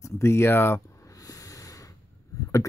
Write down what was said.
The